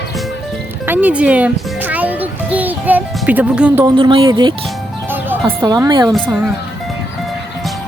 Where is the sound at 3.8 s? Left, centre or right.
Centre.